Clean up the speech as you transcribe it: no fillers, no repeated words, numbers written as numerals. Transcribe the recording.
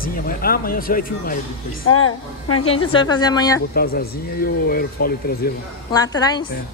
Amanhã. Ah, amanhã você vai filmar ele depois. É, mas quem que você vai fazer amanhã? Botar as asinhas e o aerofólio traseiro. Lá atrás? É.